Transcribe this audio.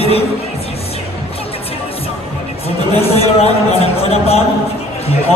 Untuk on your right, ke hadapan.